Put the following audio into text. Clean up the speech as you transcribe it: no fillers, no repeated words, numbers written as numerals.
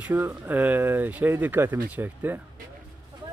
Şu şey dikkatimi çekti.